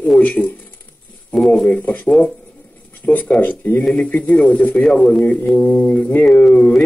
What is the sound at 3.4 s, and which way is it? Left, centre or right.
A man's voice, left.